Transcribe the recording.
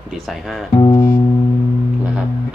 ดีดสาย 5 นะครับ